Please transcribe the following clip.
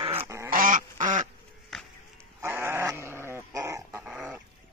(no speech)